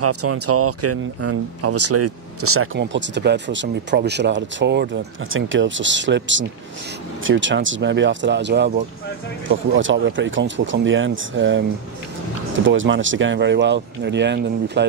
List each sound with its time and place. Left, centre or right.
0.0 s speech: right
12.6 s speech: right